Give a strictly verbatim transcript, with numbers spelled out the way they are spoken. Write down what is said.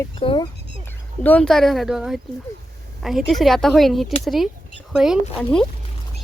एक दोन चारे झाल्या दोघा इथनं आणि ही तिसरी आता होईन, ही तिसरी होईन आणि ही.